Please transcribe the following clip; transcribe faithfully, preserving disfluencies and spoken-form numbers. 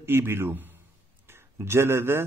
İbilu. Celede.